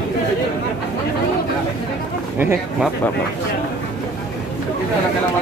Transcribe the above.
Maaf, maaf, maaf.